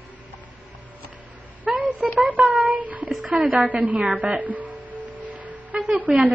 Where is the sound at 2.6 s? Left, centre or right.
Right.